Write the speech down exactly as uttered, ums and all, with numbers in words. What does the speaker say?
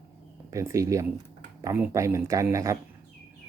เป็นสี่เหลี่ยมปั๊มลงไปเหมือนกันนะครับ